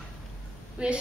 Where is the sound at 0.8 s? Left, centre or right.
Right.